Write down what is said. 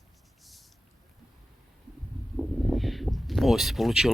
Ось, вийшло.